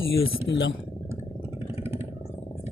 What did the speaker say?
Use lang.